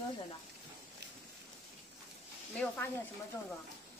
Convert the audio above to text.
精神的，没有发现什么症状。